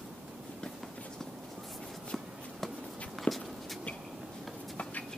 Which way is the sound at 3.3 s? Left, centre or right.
Left.